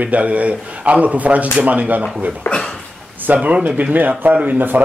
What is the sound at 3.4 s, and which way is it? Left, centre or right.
Speech, right.